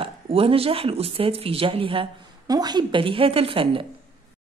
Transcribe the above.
ونجاح الأستاذ في جعلها محبة لهذا الفن.